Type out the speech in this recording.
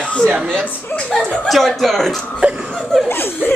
Damn it. Your turn.